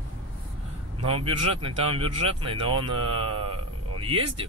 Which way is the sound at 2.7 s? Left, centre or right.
Right.